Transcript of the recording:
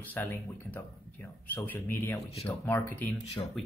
Selling, we can talk, social media, we can talk marketing, we